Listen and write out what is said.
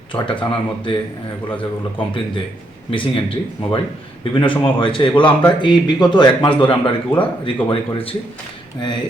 ছয়টা থানার মধ্যে এগুলো যেগুলো কমপ্লেন দেয়, missing entry mobile বিভিন্ন সময় হয়েছে, এগুলো আমরা এই বিগত এক মাস ধরে আমরা এগুলো রিকভারি করেছি।